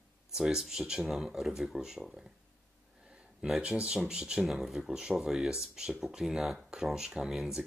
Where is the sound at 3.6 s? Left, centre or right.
Centre.